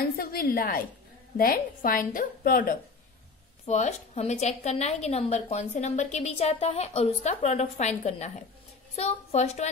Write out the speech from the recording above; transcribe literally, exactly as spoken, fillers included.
Answer will lie. Then find the product. First हमें check करना है कि नंबर कौन से नंबर के बीच आता है और उसका प्रोडक्ट फाइंड करना है। So first one.